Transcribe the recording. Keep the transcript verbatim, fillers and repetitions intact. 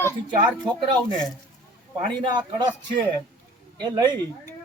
પછી ચાર છોકરાઓને પાણીના કળશ છે એ લઈ.